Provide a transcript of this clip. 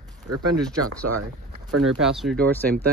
Rear fender's junk, sorry. Front rear passenger door, same thing.